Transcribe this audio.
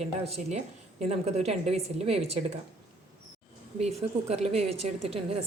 ആവശ്യമില്ല. ഇനി നമുക്കത് 2 വിസിലിൽ വേവിച്ചെടുക്കാം. ബീഫ് കുക്കറിൽ വേവിച്ചെടുത്തിട്ടുണ്ട്.